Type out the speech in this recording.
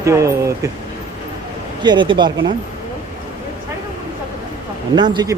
त्यो के अरे त्यो बारको नाम? नाम चाहिँ के?